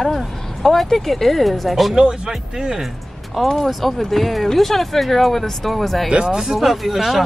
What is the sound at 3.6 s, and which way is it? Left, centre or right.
Speech, centre.